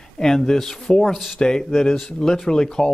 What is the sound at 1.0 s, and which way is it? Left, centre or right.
Speech, centre.